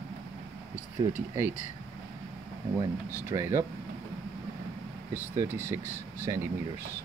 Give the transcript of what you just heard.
is 38, and when straight up it's 36 centimeters.